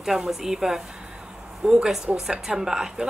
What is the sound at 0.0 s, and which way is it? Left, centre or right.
Speech, centre.